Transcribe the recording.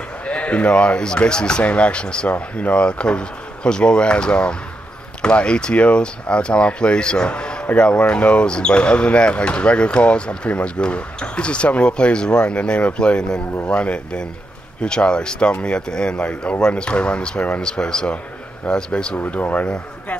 It's basically the same action. So, Coach Vogel has a lot of ATOs out of the time I play, so I got to learn those. But other than that, like the regular calls, I'm pretty much good with. He just tell me what plays to run, the name of the play, and then we'll run it. Then he'll try to like stump me at the end, like, oh, run this play, run this play, run this play. So that's basically what we're doing right now.